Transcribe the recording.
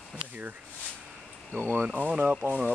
Right here. Going on up, on up.